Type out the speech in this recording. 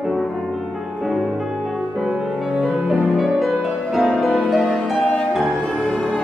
(no speech)